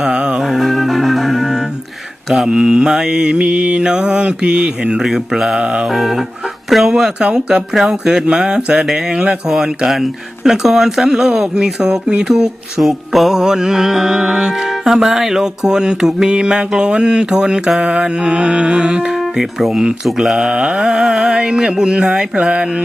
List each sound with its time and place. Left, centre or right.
0.0 s music: centre
0.4 s music: centre
5.0 s music: centre
5.5 s mantra: centre
5.9 s music: centre
12.8 s music: centre
19.1 s speech: centre
20.1 s music: centre
20.3 s music: centre